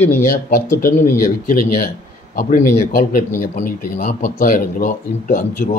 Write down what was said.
நீங்கள் 10 டன்னு நீங்கள் விற்கிறீங்க அப்படின்னு நீங்கள் கால்குலேட் நீங்கள் பண்ணிக்கிட்டீங்கன்னா 10,000 கிலோ இன்ட்டு 5 ரூபா.